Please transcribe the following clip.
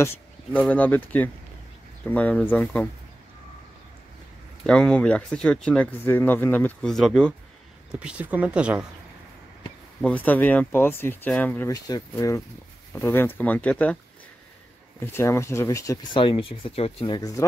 Też nowe nabytki. Tu mają jedzonko. Ja wam mówię, jak chcecie odcinek z nowych nabytków z drobiu, to piszcie w komentarzach. Bo wystawiłem post i chciałem, żebyście... Robiłem taką ankietę. I chciałem właśnie, żebyście pisali mi, czy chcecie odcinek z